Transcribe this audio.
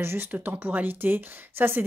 Juste temporalité. Ça, c'est